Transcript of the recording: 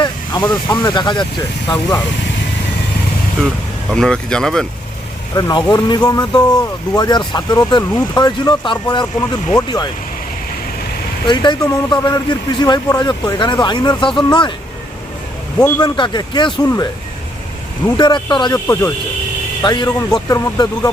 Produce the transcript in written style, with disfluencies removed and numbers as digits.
আমাদের সামনে দেখা যাচ্ছে তার উদাহরণ। আপনারা কি জানাবেন? আরে নগর নিগমে তো 2017-তে লুট হয়েছিল, তারপরে আর কোনোদিন ভোটই হয়নি। তো এইটাই তো মমতা ব্যানার্জির পিসি ভাইপো রাজত্ব। এখানে তো আইনের শাসন নয়। বলবেন কাকে, কে শুনবে? লুটের একটা রাজত্ব চলছে। তাই এরকম গর্তের মধ্যে দুর্গা।